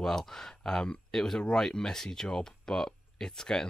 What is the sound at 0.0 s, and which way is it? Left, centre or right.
Speech, centre.